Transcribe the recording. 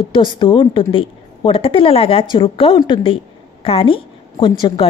గుర్తొస్తూ ఉంటుంది. ఉడత పిల్లలాగా చురుగ్గా ఉంటుంది. కానీ కొంచెం.